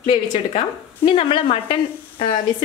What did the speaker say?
വേവിച്ചെടുക്കാം. ഇനി നമ്മൾ മട്ടൺ വിസിൽ